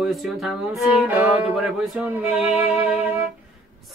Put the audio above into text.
Position تموم، سی لا، دوباره position می.